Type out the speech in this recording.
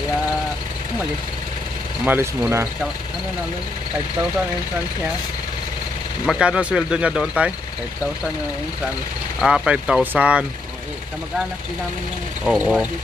Kaya umalis. Umalis muna. Ano namin, 5,000 entrance niya. Magkano sweldo niya doon, tay? 5,000 yung entrance. Ah, 5,000. Oh, eh, kamag-anak din namin yung Oo.